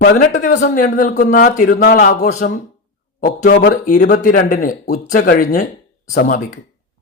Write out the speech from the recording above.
18 ദിവസം നീണ്ടു നിൽക്കുന്ന തിരുനാൾ ആഘോഷം ഒക്ടോബർ 22-ന് ഉച്ച കഴിഞ്ഞ് സമാപിക്കും.